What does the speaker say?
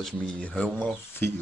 Me how I feel.